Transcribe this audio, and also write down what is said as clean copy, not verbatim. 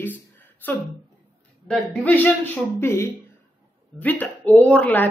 So the division should be with overlapping.